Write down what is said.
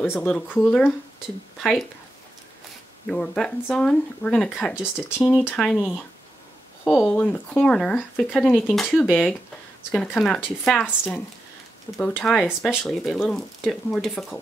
It was a little cooler to pipe your buttons on. We're going to cut just a teeny tiny hole in the corner. If we cut anything too big, it's going to come out too fast, and the bow tie especially will be a little more difficult.